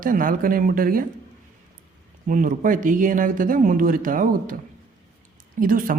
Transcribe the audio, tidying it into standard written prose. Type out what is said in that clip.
ಮತ್ತು ನಾಲ್ಕನೇ ಮೀಟರ್ಗೆ 300 ರೂಪಾಯಿ ಆಯ್ತು. ಈಗ ಏನಾಗ್ತದೆ? ಮುಂದುವರಿತಾ ಹೋಗುತ್ತೆ. ಇದು.